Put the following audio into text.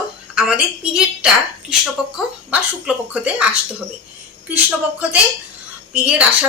আমাদের পিরিয়ডটা কৃষ্ণপক্ষ বা শুক্লপক্ষতে আসতে হবে। কৃষ্ণপক্ষতে পিরিয়ড আসার